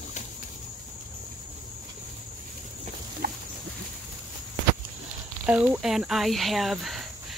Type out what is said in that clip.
Oh, and I have